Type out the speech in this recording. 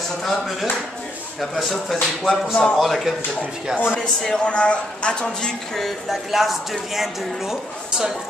Ça 30 minutes. Et après ça, vous faisiez quoi pour savoir lequel était plus efficace? On a attendu que la glace devienne de l'eau.